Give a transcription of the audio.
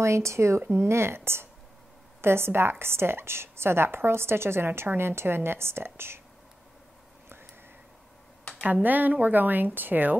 Going to knit this back stitch. So that purl stitch is going to turn into a knit stitch. And then we're going to